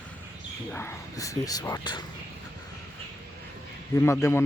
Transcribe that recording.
This is what. ఈ మధ్య మొన్న.